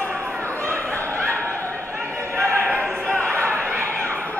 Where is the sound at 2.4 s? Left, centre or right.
Right.